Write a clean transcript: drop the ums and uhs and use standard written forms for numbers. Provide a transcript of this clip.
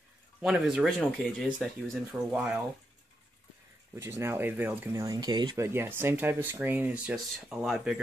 One of his original cages that he was in for a while, which is now a veiled chameleon cage. But yeah, same type of screen, it's just a lot bigger.